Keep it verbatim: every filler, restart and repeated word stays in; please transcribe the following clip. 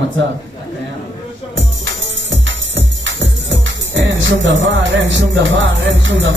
המצב הקיים. אין שום דבר, אין שום דבר, אין שום דבר.